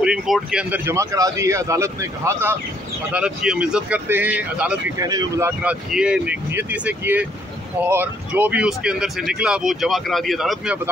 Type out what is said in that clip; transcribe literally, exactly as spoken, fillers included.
Supreme court के अंदर जमा करा दी है। अदालत ने कहा था, अदालत की हम इज़्ज़त करते हैं, अदालत के कहने में मुज़ाकरात किए, नेक नीयती से किए और जो भी उसके अंदर से निकला वो जमा करा दिया अदालत में।